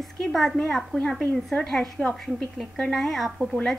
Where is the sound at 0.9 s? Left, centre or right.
Centre.